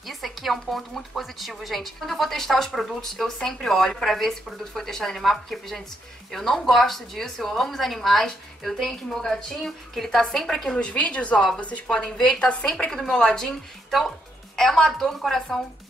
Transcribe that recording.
Isso aqui é um ponto muito positivo, gente. Quando eu vou testar os produtos, eu sempre olho pra ver se o produto foi testado em animal, porque, gente, eu não gosto disso, eu amo os animais. Eu tenho aqui meu gatinho, que ele tá sempre aqui nos vídeos, ó, vocês podem ver, ele tá sempre aqui do meu ladinho. Então, é uma dor no coração.